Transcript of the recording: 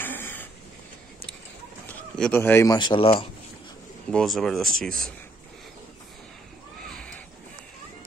ये तो है ही माशाल्लाह बहुत ज़बरदस्त चीज़।